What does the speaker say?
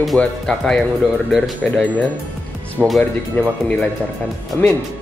Buat kakak yang udah order sepedanya, semoga rezekinya makin dilancarkan. Amin.